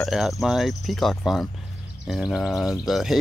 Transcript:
At my peacock farm, and the hay